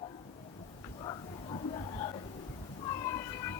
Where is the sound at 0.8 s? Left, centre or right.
Centre.